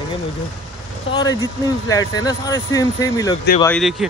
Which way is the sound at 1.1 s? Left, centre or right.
Centre.